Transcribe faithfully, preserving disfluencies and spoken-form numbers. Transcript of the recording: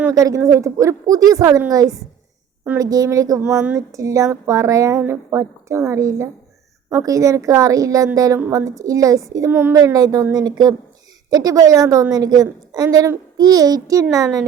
കളിക്കുന്ന സമയത്ത് ഒരു പുതിയ സാധനം ഗൈസ് നമ്മുടെ ഗെയിമിലേക്ക് വന്നിട്ടില്ല എന്ന് പറയാൻ പറ്റുമെന്നറിയില്ല. ഓക്കെ, ഇതെനിക്ക് അറിയില്ല. എന്തായാലും വന്നിട്ട് ഇല്ല ഗൈസ്, ഇത് മുമ്പേ ഉണ്ടായി തോന്നുന്നു, എനിക്ക് തെറ്റിപ്പോയതാന്ന് തോന്നുന്നു എനിക്ക്. എന്തായാലും പി എയ്റ്റീൻ ആണ്.